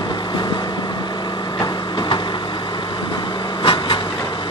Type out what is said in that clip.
(no speech)